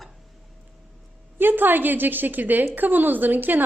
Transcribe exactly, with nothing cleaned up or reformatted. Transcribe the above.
Yatay gelecek şekilde kavanozların kenarlarına.